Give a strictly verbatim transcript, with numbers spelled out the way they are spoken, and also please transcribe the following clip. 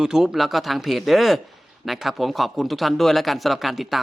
YouTube แล้วก็ทางเพจเด้อนะครับผมขอบคุณทุกท่านด้วยแล้วกันสำหรับการติดตาม